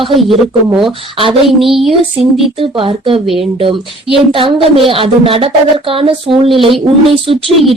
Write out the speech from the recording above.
இருக்குமோ அதை நீயும் சிந்தித்து பார்க்க வேண்டும். என் தங்கமே, அது நடப்பதற்கான சூழ்நிலை உன்னை சுற்றி.